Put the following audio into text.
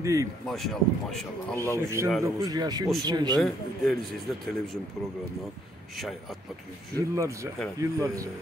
Maşallah maşallah. Allah uzun 89 yaşın Osman Bey, değerli izleyiciler, televizyon programı Şay Atma Türküsü. Yıllarca, Evet, yıllarca.